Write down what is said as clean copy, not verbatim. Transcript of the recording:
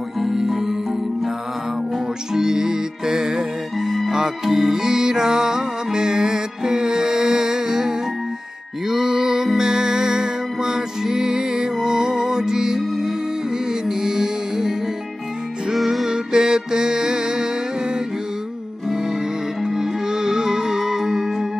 い直して諦めて、夢は潮路に捨ててゆく。